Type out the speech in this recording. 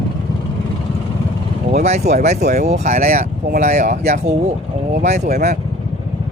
โอ้ยไหว้สวยไหว้สวยโอ้ขายอะไรอ่ะพวงมาลัยเหรอยาคูโอ้ไหว้สวยมาก